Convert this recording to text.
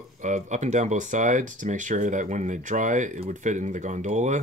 of up and down both sides to make sure that when they dry, it would fit into the gondola.